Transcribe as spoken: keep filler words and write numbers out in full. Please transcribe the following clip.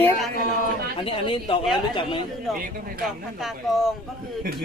อันนี้อันนี้ดอกอะไรรู้จักไหม คือดอกดอกผักกากองก็คือ